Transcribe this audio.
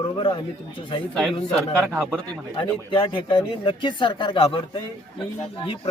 बरोबर आम्ही तुमचं साहित्य घेऊन जाणार आहे. सरकार घाबरते म्हणायचं. आणि त्या ठिकाणी नक्कीच सरकार घाबरतंय की ही.